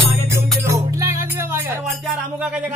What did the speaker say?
बागेत घेऊन गेलो. कुठल्या गाजूच्या बागेत? अरे वरच्या रामू काकाच्या.